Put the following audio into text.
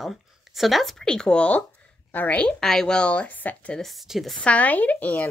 So that's pretty cool. All right, I will set this to the side and